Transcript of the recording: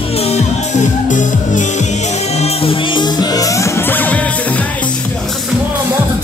Take advantage of the night, 'cause tomorrow I'm off.